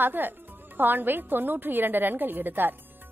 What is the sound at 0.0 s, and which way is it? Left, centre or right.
A woman's voice, right.